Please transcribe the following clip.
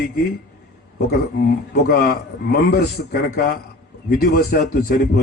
ఒక మెంబర్స్ కనుక విధివశాత్తు చనిపోయి.